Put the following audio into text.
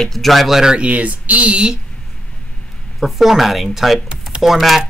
The drive letter is E for formatting. Type format.